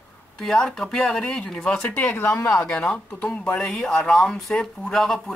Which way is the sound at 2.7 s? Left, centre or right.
Centre.